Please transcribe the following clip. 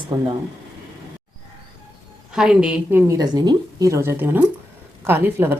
చేసుకుందాం. హాయ్ అండి, నేను మీ రజనీని. ఈరోజైతే మనం కాలీఫ్లవర్.